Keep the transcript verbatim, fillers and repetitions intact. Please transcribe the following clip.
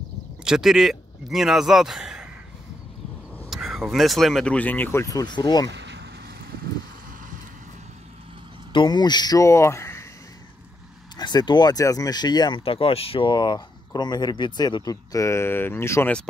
Чотири дні назад внесли ми, друзі, нікосульфурон, тому що ситуація з мишієм така, що крім гербіциду тут е, нічого не спасає.